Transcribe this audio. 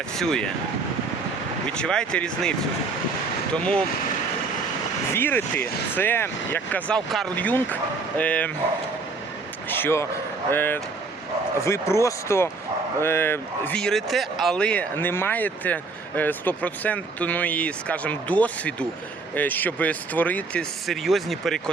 Працює. Відчуваєте різницю? Тому вірити — це, як казав Карл Юнг, що ви просто вірите, але не маєте стопроцентної, скажімо, досвіду, щоб створити серйозні переконання.